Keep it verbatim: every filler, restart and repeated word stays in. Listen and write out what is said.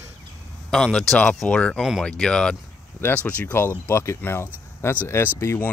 On the top water, oh my god. That's what you call a bucket mouth. That's a S B one.